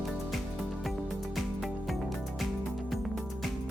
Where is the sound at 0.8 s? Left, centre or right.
Centre.